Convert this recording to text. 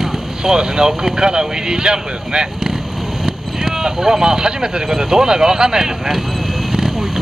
そうですね、奥からウィリージャンプですね。ここはまあ初めてということでどうなるか分かんないですね。